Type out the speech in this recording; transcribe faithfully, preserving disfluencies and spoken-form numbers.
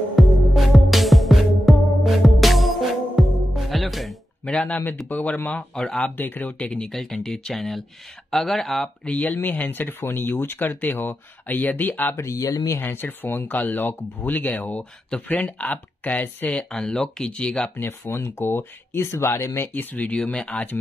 Hello friend, मेरा नाम है दीपक वर्मा और आप देख रहे हो टेक्निकल टंटी चैनल। अगर आप Realme handset phone use करते हो और यदि आप Realme handset phone का लॉक भूल गए हो तो फ्रेंड आप कैसे अनलॉक कीजिएगा अपने फ़ोन को, इस बारे में इस वीडियो में आज।